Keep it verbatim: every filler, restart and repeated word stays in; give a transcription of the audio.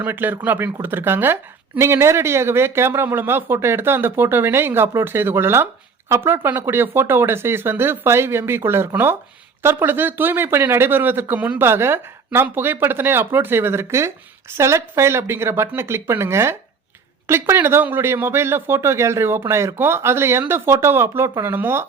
ஃபார்மேட்டில் இருக்கணும் அப்படின்னு கொடுத்துருக்காங்க. நீங்கள் நேரடியாகவே கேமரா மூலமாக ஃபோட்டோ எடுத்து அந்த ஃபோட்டோவினை இங்கே அப்லோட் செய்து கொள்ளலாம். அப்லோட் பண்ணக்கூடிய ஃபோட்டோவோட சைஸ் வந்து ஃபைவ் எம்பிக்குள்ளே இருக்கணும். தற்பொழுது தூய்மை பணி நடைபெறுவதற்கு முன்பாக நாம் புகைப்படத்தினை அப்லோட் செய்வதற்கு செலக்ட் ஃபைல் அப்படிங்கிற பட்டனை கிளிக் பண்ணுங்கள். கிளிக் பண்ணினதும் உங்களுடைய மொபைலில் photo gallery open ஆகிருக்கும். அதில் எந்த ஃபோட்டோவை அப்லோட் பண்ணணுமோ.